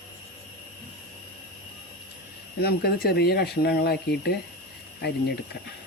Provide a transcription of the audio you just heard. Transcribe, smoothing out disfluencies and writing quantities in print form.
നമുക്കിത് ചെറിയ കഷ്ണങ്ങളാക്കിയിട്ട് അരിഞ്ഞെടുക്കാം.